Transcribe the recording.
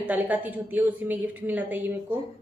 मुतालिका तीज होती है उसी में गिफ्ट मिला था ये मेरे को।